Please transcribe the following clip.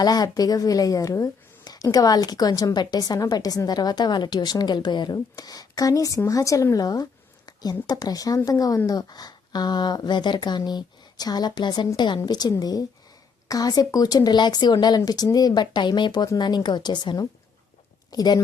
హ్యాపీగా ఫీల్ అయ్యారు. ఇంకా వాళ్ళకి కొంచెం పెట్టేశాను. పెట్టేసిన తర్వాత వాళ్ళ ట్యూషన్కి వెళ్ళిపోయారు. కానీ సింహాచలంలో ఎంత ప్రశాంతంగా ఉందో ఆ వెదర్ కానీ చాలా ప్లెజెంట్గా అనిపించింది. కాసేపు కూర్చొని రిలాక్స్గా ఉండాలనిపించింది. బట్ టైం అయిపోతుందని ఇంకా వచ్చేసాను. ఇదన్నమాట.